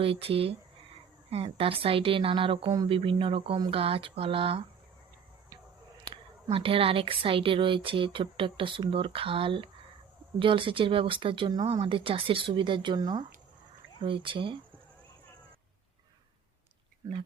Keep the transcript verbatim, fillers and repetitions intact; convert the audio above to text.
রয়েছে। হ্যাঁ, তার সাইডে নানা রকম বিভিন্ন রকম গাছপালা। মাঠের আরেক সাইডে রয়েছে ছোট্ট একটা সুন্দর খাল, জলসেচের ব্যবস্থার জন্য, আমাদের চাষের সুবিধার জন্য রয়েছে।